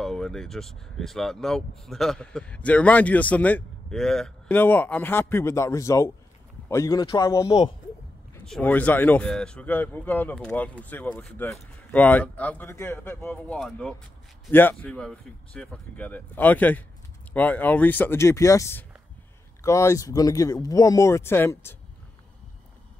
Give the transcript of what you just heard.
And it's like, nope. Does it remind you of something? Yeah. You know what? I'm happy with that result. Are you going to try one more? Or is that enough? Yeah, so we'll go another one. We'll see what we can do. Right. I'm going to get a bit more of a wind up. Yeah. See where we can, see if I can get it. Okay. Right, I'll reset the GPS. Guys, we're going to give it one more attempt.